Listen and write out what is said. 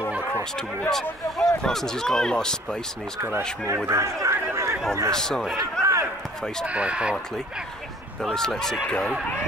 Ball across towards Parsons. He's got a lot of space and he's got Ashmore with him on this side. Faced by Hartley. Bellis lets it go.